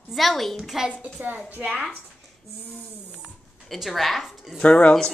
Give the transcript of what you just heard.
Zoe, because it's a giraffe. A giraffe? Turn around.